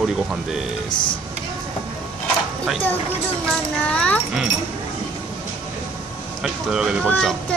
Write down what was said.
りご飯です。はい。うん。はい、というわけでこっちゃん。